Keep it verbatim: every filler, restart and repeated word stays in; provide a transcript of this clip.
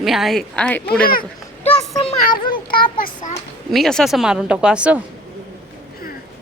मी आहे आहे पुढे नको. तू असं मारून टाक असा. मी कसं असं मारून टाकू असं?